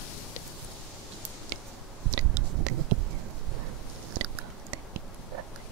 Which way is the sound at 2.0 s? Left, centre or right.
Right.